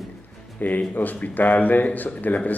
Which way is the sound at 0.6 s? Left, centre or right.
Left.